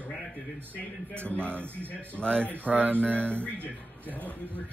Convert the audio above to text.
To my life partner.